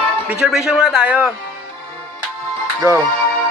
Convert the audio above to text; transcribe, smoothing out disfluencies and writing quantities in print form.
Picture picture muna tayo. Go.